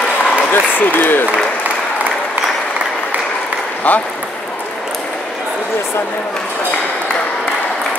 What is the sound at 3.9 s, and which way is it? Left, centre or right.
Speech, left.